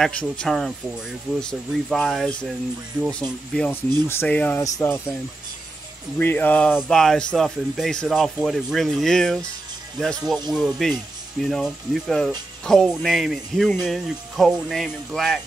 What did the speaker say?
Actual term for it. If it was to revise and be on some new seance stuff and revise stuff and base it off what it really is, that's what will be. You know, you could code name it human, you could code name it black.